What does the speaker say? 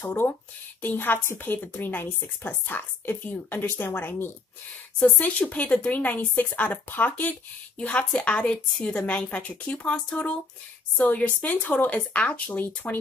Total, then you have to pay the $3.96 plus tax, if you understand what I mean. So since you paid the $3.96 out of pocket, you have to add it to the manufacturer coupons total. So your spend total is actually